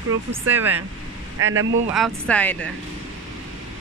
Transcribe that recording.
Group 7 and move outside.